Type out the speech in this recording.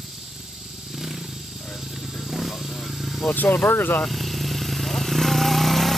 All right, I think that corn's about done. Well, let's throw the burgers on.